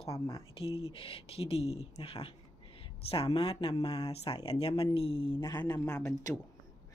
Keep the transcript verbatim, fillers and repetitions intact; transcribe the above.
ความหมายที่ที่ดีนะคะ สามารถนำมาใส่อัญมณีนะคะนำมาบรรจุ